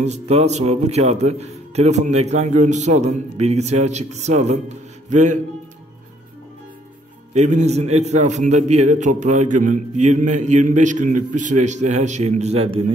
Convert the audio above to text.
Daha sonra bu kağıdı telefonun ekran görüntüsü alın, bilgisayar çıktısı alın ve evinizin etrafında bir yere toprağa gömün. 20-25 günlük bir süreçte her şeyin düzeldiğini